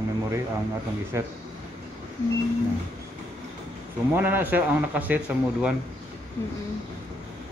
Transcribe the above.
Memory ang atong iset. So mo na siya ang nakaset sa mode 1.